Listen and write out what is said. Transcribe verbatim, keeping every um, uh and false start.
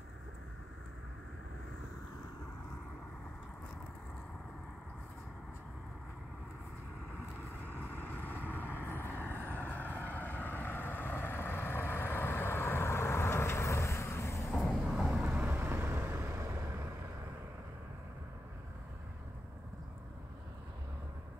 (no speech)